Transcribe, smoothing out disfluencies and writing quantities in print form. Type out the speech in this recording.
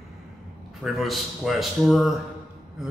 Frameless glass door. And